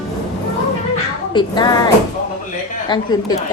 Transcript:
ปิดได้ กลางคืนปิด